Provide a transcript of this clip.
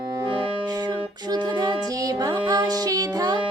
শুদ্ধ ধা যে বা আসে ধা।